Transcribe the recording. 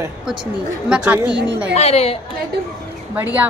कुछ नहीं, मैं खाती ही नहीं। अरे बढ़िया।